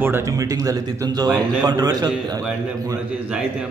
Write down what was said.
बोर्डाची मिटींग जाली तितून जो controversial wild life बोर्डाचे जायते.